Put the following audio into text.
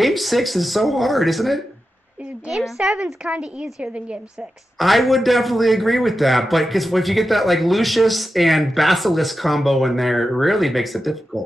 Game 6 is so hard, isn't it? Game 7's kind of easier than game 6. I would definitely agree with that, but because if you get that like Lucius and Basilisk combo in there, it really makes it difficult.